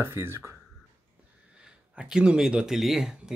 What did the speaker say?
Físico. Aqui no meio do ateliê tem